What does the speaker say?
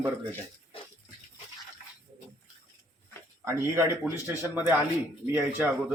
Number plate आहे आणि ही गाडी पोलीस स्टेशनमध्ये आली मी यायच्या अगोदर.